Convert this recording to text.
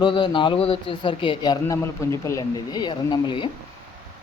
నాలుగోది వచ్చేసరికి ఎర్రనెమలి పుంజుపిల్ల అండి. ఇది ఎర్రనెమలి.